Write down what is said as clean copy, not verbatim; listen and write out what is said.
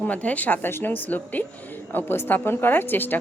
অধ্যায়ের 27 নং শ্লোকটি উপস্থাপন করার চেষ্টা।